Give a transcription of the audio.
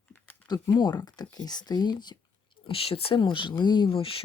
Тут морок такий стоїть, що це можливо, що.